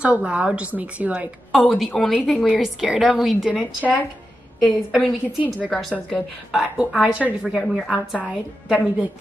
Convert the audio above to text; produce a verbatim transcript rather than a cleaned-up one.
So loud just makes you like, oh, the only thing we were scared of we didn't check is, I mean, we could see into the garage, so it was good. But I started to forget when we were outside that maybe like